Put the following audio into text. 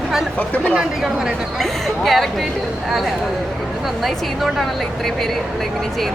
സത്യം പറ. ക്യാരക്ടറായിട്ട് അല്ല, ഇത് നന്നായി ചെയ്യുന്നോണ്ടാണല്ലോ ഇത്രയും പേര് ഇങ്ങനെ ചെയ്യുന്നത്.